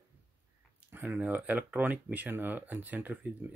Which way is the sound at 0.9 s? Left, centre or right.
Right.